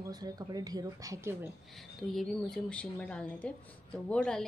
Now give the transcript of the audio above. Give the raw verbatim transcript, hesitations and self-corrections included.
बहुत सारे कपड़े ढेरों फेंके हुए हैं, तो ये भी मुझे मशीन में डालने थे, तो वो डालने।